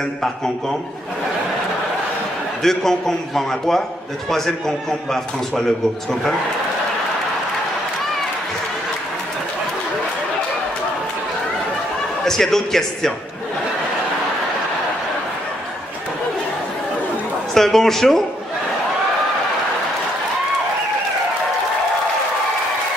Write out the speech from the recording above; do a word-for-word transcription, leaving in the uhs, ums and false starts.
Par concombre. Deux concombres vont à toi, le troisième concombre va à François Legault. Tu comprends? Est-ce qu'il y a d'autres questions? C'est un bon show?